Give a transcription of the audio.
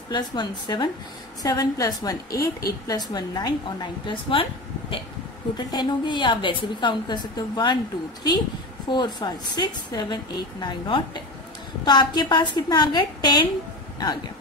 Plus 1 7, 7 plus 1 8, 8 plus 1 9 और 9 plus 1 10। Total 10 हो गए। या आप वैसे भी काउंट कर सकते हो 1 2 3 4 5 6 7 8 9 और 10। तो आपके पास कितना आ गया, 10 आ गया।